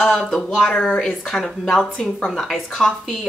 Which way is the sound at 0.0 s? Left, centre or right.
Centre.